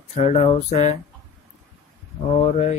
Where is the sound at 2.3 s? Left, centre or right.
Left.